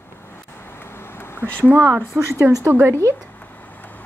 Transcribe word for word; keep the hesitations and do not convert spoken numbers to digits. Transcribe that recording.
Кошмар. Слушайте, он что, горит?